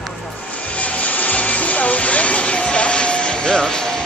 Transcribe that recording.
Ziet al druk het is, hè? Ja.